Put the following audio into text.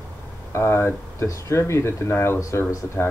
A distributed denial of service attack